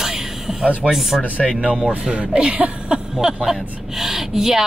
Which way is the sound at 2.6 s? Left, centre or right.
Centre.